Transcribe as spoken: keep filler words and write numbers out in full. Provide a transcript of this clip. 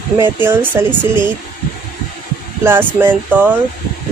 Methyl salicylate plus menthol.